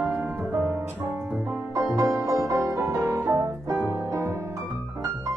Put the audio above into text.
(no speech)